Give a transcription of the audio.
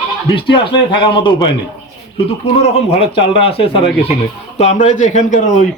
বৃষ্টি আসলে থাকার মতো উপায় নেই, শুধু কোনো রকম ঘরের চালটা আসে ছাড়া কিছু নেই। তো আমরা এই যে এখানকার ওই